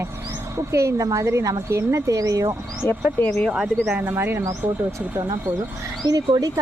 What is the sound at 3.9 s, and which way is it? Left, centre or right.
Speech, right.